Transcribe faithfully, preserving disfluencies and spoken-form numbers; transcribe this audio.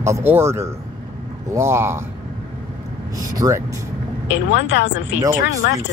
Of order, law, strict. In one thousand feet, No turn left to